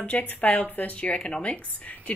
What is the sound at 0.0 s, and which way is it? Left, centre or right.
Speech, left.